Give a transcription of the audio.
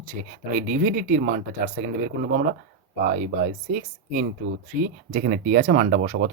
তাহলে এই ডিভিডিটির মানটা 4 সেকেন্ডে বের করে নেবো আমরা। Pi by 6 into 3, যেখানে টি আছে মানটা বসাবো কত?